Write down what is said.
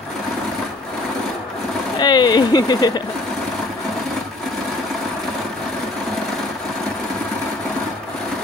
Hey.